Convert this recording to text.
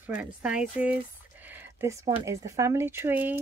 Different sizes. This one is the family tree.